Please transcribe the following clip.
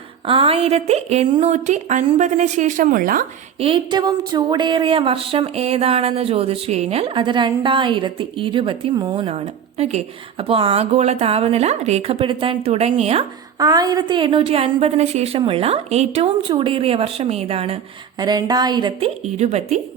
1850-ന് ശേഷമുള്ള ഏറ്റവും ചൂടേറിയ വർഷം ഏതാണെന്ന് ചോദിച്ചു കഴിഞ്ഞാൽ അത് 2023 ആണ്. ഓക്കെ, അപ്പോൾ ആഗോള താപനില രേഖപ്പെടുത്താൻ തുടങ്ങിയ 1850-ന് ശേഷമുള്ള ഏറ്റവും ചൂടേറിയ വർഷം ഏതാണ്? 2023.